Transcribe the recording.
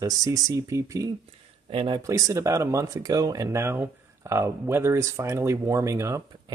The CCPP, and I placed it about a month ago, and now weather is finally warming up.